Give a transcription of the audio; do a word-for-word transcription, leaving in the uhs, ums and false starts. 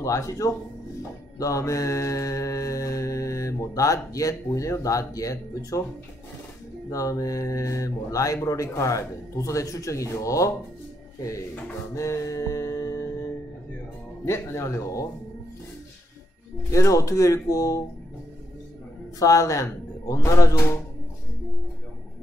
거 아시죠? 그 다음에 뭐 not yet 보이네요. Not yet, 그쵸? 그 다음에 뭐 library card, 도서 대출증이죠. 오케이. 그 다음에 네, 안녕하세요. 얘는 어떻게 읽고? Thailand 어느 나라죠?